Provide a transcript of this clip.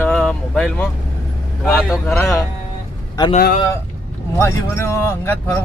મોબાઈલમાં વાતો કરે અને મુવાજી મને અંગાત ફરવા.